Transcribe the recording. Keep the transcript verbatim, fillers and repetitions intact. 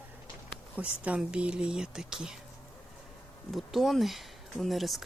Ось там білі є такі бутони, вони розкриваються.